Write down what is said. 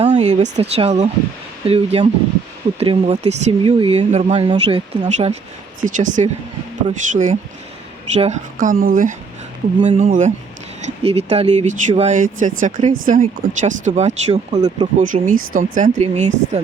І вистачало людям утримувати сім'ю і нормально жити. На жаль, ці часи пройшли, вже вканули в минуле. І в Італії відчувається ця криза. І часто бачу, коли проходжу містом, в центрі міста.